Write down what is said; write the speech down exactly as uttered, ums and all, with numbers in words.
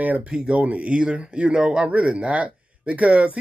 Of Pete Golding either. You know, I'm really not, because he